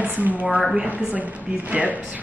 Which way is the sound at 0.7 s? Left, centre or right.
Centre.